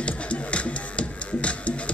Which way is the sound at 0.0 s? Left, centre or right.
Left.